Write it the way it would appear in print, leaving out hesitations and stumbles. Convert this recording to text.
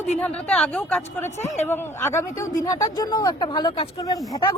দিনহাটাতে আগেও কাজ করেছে এবং আগামীতেও দিনহাটার জন্যও একটা ভালো কাজ করবে এবং ভেটা।